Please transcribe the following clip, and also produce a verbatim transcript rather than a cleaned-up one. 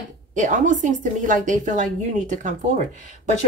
It almost seems to me like they feel like you need to come forward, but you're